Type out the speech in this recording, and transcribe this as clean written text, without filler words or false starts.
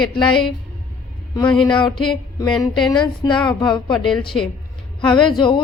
કેટલાય મહિનાઓથી મેન્ટેનન્સના અભાવે પડેલ છે. હવે જોવું.